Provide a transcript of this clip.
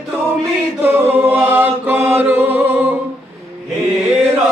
তুমি দোয়া করো। হে।